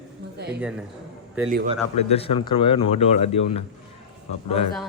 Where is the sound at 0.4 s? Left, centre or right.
Right.